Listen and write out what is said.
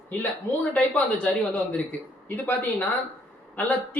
இல்ல 3 டைப்பா அந்த ஜரி வந்து வந்திருக்கு. இது பாத்தீங்கன்னா நல்லா.